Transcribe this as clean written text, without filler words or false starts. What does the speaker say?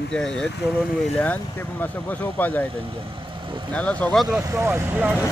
हे चलोवन वयल्यान ते मातसो बसोवपा जाय तेंच्यांनी, नाजाल्यार सगळोच रस्तो हॉस्पिटला.